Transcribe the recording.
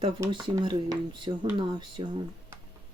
8 гривень всього-навсього.